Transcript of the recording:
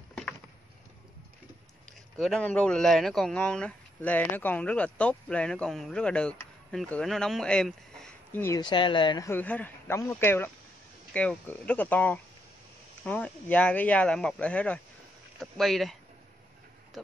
Cửa đóng âm ru là lề nó còn ngon đó, lề nó còn rất là tốt, lề nó còn rất là được, nên cửa nó đóng êm. Chứ nhiều xe lề nó hư hết rồi, đóng nó kêu lắm, kêu cửa rất là to. Đó, da cái da là em bọc lại hết rồi. Tắp bi đây.